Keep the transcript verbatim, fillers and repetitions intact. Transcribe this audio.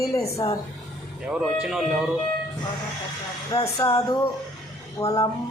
లేదు సార్. ఎవరు వచ్చిన వాళ్ళు ఎవరు? ప్రసాదు వాళ్ళ.